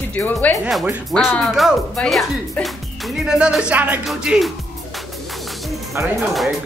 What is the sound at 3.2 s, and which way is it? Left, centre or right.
Music, centre.